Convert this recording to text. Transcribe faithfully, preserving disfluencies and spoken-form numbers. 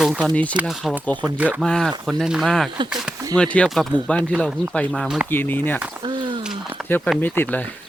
ตรงตอนนี้ชิราคาวาโกะคนเยอะมาก คนแน่นมาก เมื่อเทียบกับหมู่บ้านที่เราเพิ่งไปมาเมื่อกี้นี้เนี่ย เออ เทียบกันไม่ติดเลย